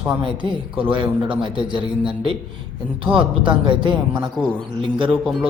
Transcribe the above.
స్వామి అయితే కొలువై ఉండడం అయితే జరిగిందండి. ఎంతో అద్భుతంగా అయితే మనకు లింగ రూపంలో.